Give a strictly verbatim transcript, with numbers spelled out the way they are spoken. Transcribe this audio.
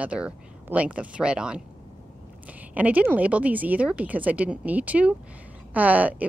Another length of thread on. And I didn't label these either because I didn't need to. Uh, it